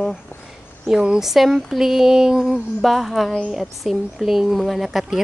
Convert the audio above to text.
Yung simpleng bahay at simpleng mga nakatira.